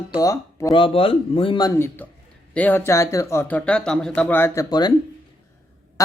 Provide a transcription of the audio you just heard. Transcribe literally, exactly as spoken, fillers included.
প্রবল, মহিমান্বিত। এই হচ্ছে আয়াতের অর্থটা। তো আমার সাথে আবার আয়াতটা পড়েন।